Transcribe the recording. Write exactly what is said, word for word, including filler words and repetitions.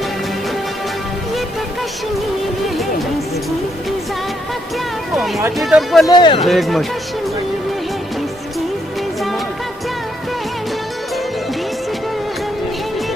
ये तो कश्मीर है, इसकी फिजा का क्या कहना। माटी टप्पल है। कश्मीर है, इसकी फिजा का क्या कहना। देश दुल्हन है।